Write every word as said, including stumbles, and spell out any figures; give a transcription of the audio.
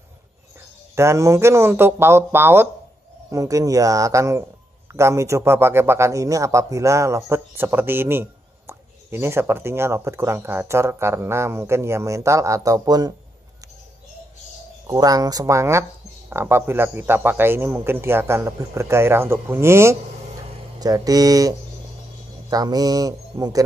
Dan mungkin untuk paut-paut mungkin ya akan kami coba pakai pakan ini apabila lovebird seperti ini. Ini sepertinya lovebird kurang gacor karena mungkin ya mental ataupun kurang semangat. Apabila kita pakai ini mungkin dia akan lebih bergairah untuk bunyi. Jadi kami mungkin.